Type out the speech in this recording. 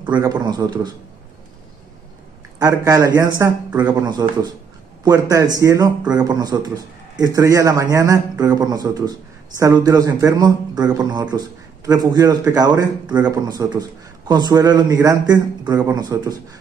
Ruega por nosotros. Arca de la Alianza, ruega por nosotros. Puerta del cielo, ruega por nosotros. Estrella de la mañana, ruega por nosotros. Salud de los enfermos, ruega por nosotros. Refugio de los pecadores, ruega por nosotros. Consuelo de los migrantes, ruega por nosotros.